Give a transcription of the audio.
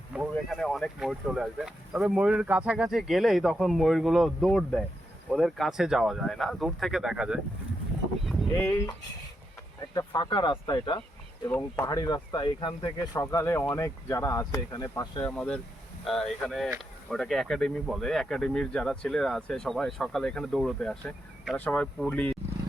ময়ূর এখানে অনেক ময়ূর চলে আসবে। তবে ময়ূরের কাছাকাছি গেলেই তখন ময়ূরগুলো দৌড় দেয়, ওদের কাছে যাওয়া যায় না, দূর থেকে দেখা যায়। এই একটা ফাঁকা রাস্তা এটা এবং পাহাড়ি রাস্তা। এখান থেকে সকালে অনেক যারা আছে এখানে পাশে আমাদের এখানে ওটাকে একাডেমি বলে, একাডেমির যারা ছেলেরা আছে সবাই সকালে এখানে দৌড়তে আসে। তারা সবাই পুলিশ।